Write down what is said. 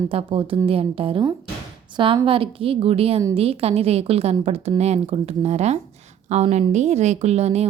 అంతా పోతుంది అంటారు. స్వామివారికి గుడి అంది కానీ రేకులు కనపడుతున్నాయి అనుకుంటున్నారా? అవునండి, రేకుల్లోనే.